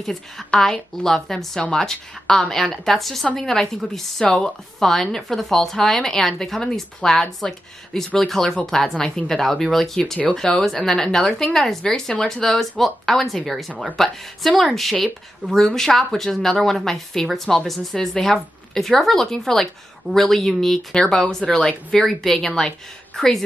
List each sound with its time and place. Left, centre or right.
0.0 s a woman's voice: centre
20.9 s a woman's voice: centre
23.2 s a woman's voice: centre